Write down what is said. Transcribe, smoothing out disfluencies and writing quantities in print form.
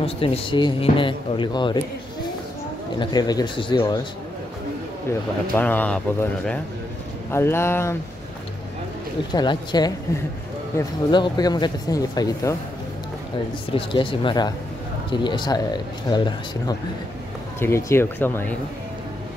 Στο νησί είναι ολιγόρη, είναι ακρίβεια γύρω στις 2 ώρες. Λίγο παραπάνω από εδώ είναι ωραία. Αλλά όχι, αλλά και για αυτόν τον λόγο πήγαμε κατευθείαν για φαγητό. Δηλαδή τις 3 και σήμερα, Κυριακή 8 Μαΐου.